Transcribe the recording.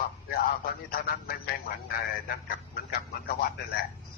เอาตอนนี้เท่านั้นไม่เหมือนนั่นกับเหมือนกับวัดนั่นแหละ